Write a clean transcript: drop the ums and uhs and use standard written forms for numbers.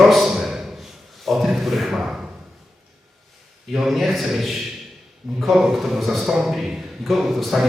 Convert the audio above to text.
Zazdrosny o tych, których ma. I on nie chce mieć nikogo, kto go zastąpi, nikogo, kto stanie.